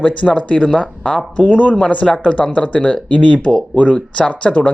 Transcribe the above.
വെച്ച് നടത്തിയിരുന്ന ആ പൂണൂൽ മനസ്സിലാക്കൽ തന്ത്രത്തിന് ഇനിയിപ്പോൾ ഒരു ചർച്ച.